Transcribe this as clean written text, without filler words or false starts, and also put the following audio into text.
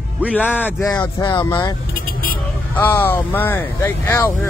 We lying downtown, man. Oh, man. They out here.